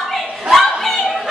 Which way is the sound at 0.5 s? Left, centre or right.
Centre.